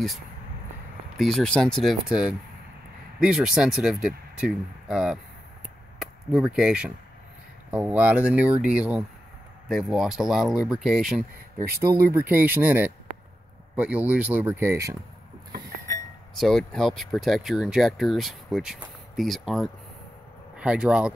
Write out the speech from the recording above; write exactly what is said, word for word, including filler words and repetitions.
These, these are sensitive to these are sensitive to, to uh, lubrication. A lot of the newer diesel, they've lost a lot of lubrication. There's still lubrication in it, but you'll lose lubrication. So it helps protect your injectors, which these aren't hydraulic.